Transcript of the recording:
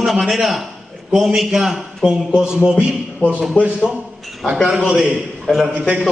Una manera cómica con Cosmovil, por supuesto, a cargo del arquitecto.